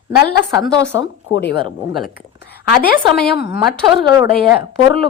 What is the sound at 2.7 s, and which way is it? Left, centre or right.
Speech, left.